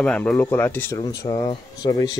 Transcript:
अब हाम्रो लोकल आर्टिस्टहरू पनि छ सबै।